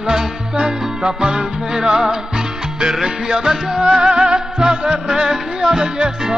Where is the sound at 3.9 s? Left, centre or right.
Right.